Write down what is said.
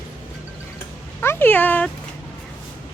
Ayat.